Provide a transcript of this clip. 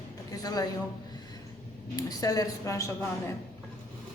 Takie z oleju, seler splanszowany.